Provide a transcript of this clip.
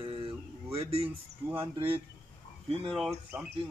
Weddings 200, funerals something.